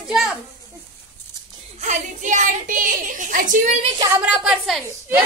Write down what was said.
Job. Aditi aunty, and she will be camera person.